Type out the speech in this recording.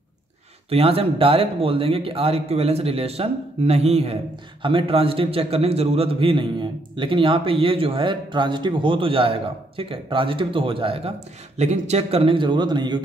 तो यहाँ से हम डायरेक्ट बोल देंगे कि are equivalence relation नहीं है, हमें ट्रांजिटिव चेक करने की ज़रूरत भी नहीं है। लेकिन यहाँ पे ये जो है ट्रांजिटिव हो तो जाएगा, ठीक है, ट्रांजिटिव तो हो जाएगा, लेकिन चेक करने की ज़रूरत नहीं, क्योंकि।